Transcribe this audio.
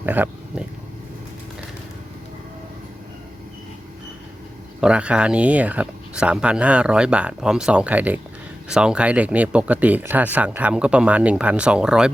นะครับนี่ ราคานี้ครับ 3,500 บาท พร้อมซองไข่เด็กซองไข่เด็กนี่ปกติถ้าสั่งทำก็ประมาณ 1,200